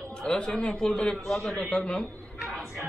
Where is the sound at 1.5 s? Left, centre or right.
Centre.